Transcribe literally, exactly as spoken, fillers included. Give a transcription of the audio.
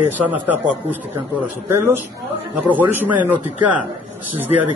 Σαν αυτά που ακούστηκαν τώρα στο τέλος, να προχωρήσουμε ενωτικά στις διαδικασίες.